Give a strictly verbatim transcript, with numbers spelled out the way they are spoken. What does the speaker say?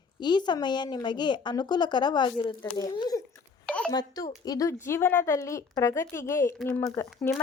ಈ ಸಮಯ ನಿಮಗೆ ಅನುಕೂಲಕರವಾಗಿರುತ್ತದೆ ಮತ್ತು ಇದು ಜೀವನದಲ್ಲಿ ಪ್ರಗತಿಗೆ ನಿಮಗ.